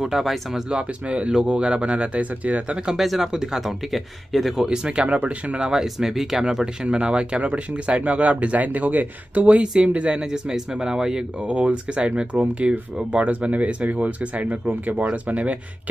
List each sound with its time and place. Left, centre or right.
0.0 s speech: centre
0.7 s speech: right
2.9 s speech: centre
4.6 s speech: right
5.7 s speech: centre
6.6 s speech: centre
11.4 s speech: right